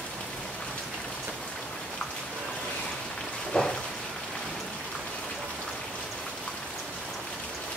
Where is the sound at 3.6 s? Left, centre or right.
Centre.